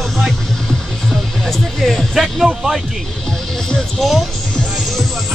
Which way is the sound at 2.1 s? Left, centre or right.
Centre.